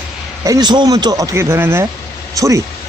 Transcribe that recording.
엔진 소음은 또 어떻게 변했나요? 소리.